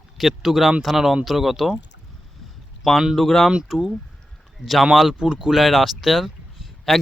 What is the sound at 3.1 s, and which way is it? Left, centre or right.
Speech, centre.